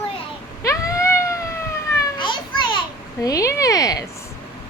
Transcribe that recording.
Yes.